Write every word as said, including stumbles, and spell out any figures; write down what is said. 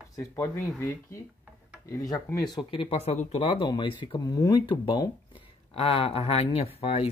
Vocês podem ver que ele já começou a querer passar do outro lado, ó, mas fica muito bom. A, a rainha faz.